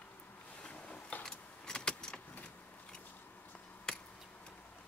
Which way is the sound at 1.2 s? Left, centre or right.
Centre.